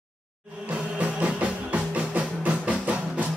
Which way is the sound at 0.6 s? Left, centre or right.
Right.